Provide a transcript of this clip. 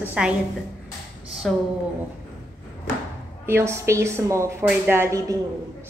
Sa side. So, yung space mo for the living room.